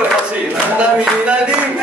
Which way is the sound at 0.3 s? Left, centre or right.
Right.